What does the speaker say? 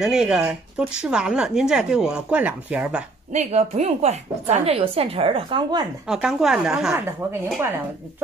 的那个都吃完了，您再给我灌两瓶吧。那个不用灌，咱这有现成的，刚灌的。哦，刚灌的。刚灌的，我给您灌两。